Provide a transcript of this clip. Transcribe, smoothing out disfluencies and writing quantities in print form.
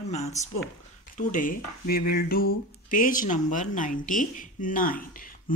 Maths book. Today we will do page number 99.